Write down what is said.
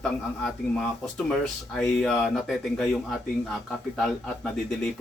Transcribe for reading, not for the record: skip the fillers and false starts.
Ang ating mga customers ay natetengga yung ating capital at nadidelay po.